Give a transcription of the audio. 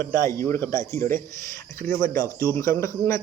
ได้อยู่นะครับ ได้ที่แล้วเด้ เขาเรียกว่าดอกจูมครับ น่า